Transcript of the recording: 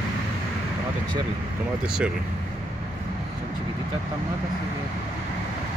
Tomate cherry. Tomate cherry. Son chiquititas estas matas, así que.